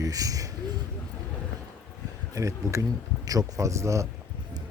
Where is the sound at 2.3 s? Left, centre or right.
Right.